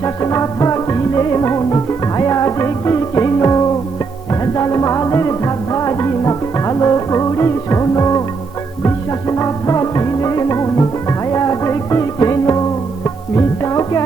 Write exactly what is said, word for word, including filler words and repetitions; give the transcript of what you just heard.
বিশ্বাস না থাকিলে মনে খায়া দেখি কেন, ভেজাল মালের ধার ধারি না, ভালো করি শোনো। বিশ্বাস না থাকিলে মনে খায়া দেখি কেন, মিশাও।